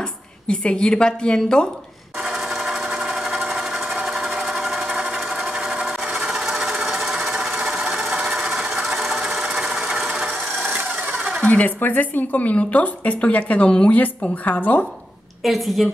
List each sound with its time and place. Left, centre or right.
0.5 s a woman's voice: centre
2.2 s sewing machine: centre
11.4 s a woman's voice: left
15.4 s a woman's voice: centre